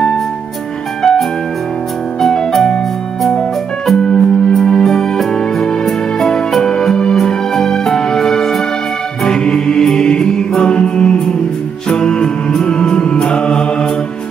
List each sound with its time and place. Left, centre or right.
2.1 s music: centre
3.8 s music: centre